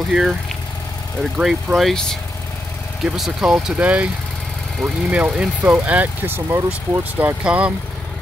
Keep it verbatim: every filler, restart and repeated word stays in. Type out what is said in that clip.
Here at a great price. Give us a call today or email info at kissel motorsports dot com.